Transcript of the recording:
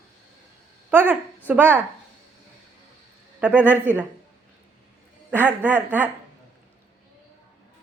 पकड सुबा. टप्या धर तिला, धर धर धर.